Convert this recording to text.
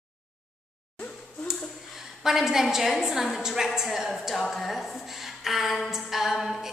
My name's Naomi Jones and I'm the director of Dark Earth, and